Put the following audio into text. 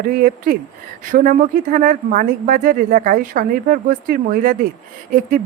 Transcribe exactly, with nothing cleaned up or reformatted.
তেরোই এপ্রিল সোনামুখী থানার মানিকবাজার এলাকায় স্বনির্ভর গোষ্ঠীর মহিলাদের একটি।